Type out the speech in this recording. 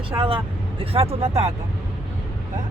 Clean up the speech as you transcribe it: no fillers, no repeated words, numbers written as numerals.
Лишала хату на тата. Так?